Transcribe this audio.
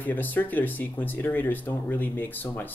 If you have a circular sequence, iterators don't really make so much